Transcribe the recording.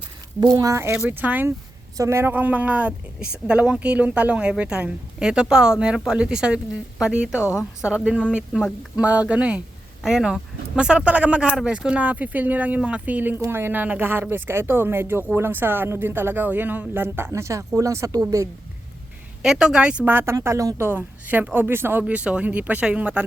Bunga every time. So meron kang mga 2 kilong talong every time. Ito pa oh, meron pa ulit isa pa dito oh. Sarap din mag ano eh. Ayan oh. Masarap talaga mag-harvest kung na-feel nyo lang yung mga feeling ko ngayon na nag-harvest ka. Ito, medyo kulang sa ano din talaga oh. Yan oh, lanta na siya. Kulang sa tubig. Ito guys, batang talong to. Siyempre, obvious na obvious oh. Hindi pa siya yung matanda.